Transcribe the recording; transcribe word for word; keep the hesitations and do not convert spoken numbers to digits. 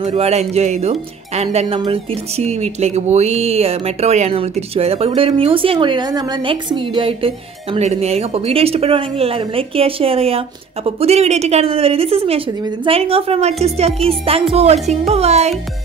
ഒരുപാട് എൻജോയ് ചെയ്തു. And then നമ്മൾ തിരിച്ച് വീട്ടിലേക്ക് പോയി. മെട്രോ വഴിയാണ് നമ്മൾ തിരിച്ചു പോയത്. അപ്പോൾ ഇവിടെ ഒരു മ്യൂസിയം കൂടിയാണ്, നമ്മൾ നെക്സ്റ്റ് വീഡിയോ ആയിട്ട് നമ്മൾ ഇടുന്നതായിരിക്കും. അപ്പോൾ വീഡിയോ ഇഷ്ടപ്പെടുവാണെങ്കിൽ എല്ലാവരും ലൈക്ക് ചെയ്യുക, ഷെയർ ചെയ്യുക. അപ്പോൾ പുതിയൊരു വീഡിയോ ആയിട്ട് കാണുന്നത് വരെ this is me Aswathy Mithun signing off from Achus Talkies. Thanks for watching. Bye.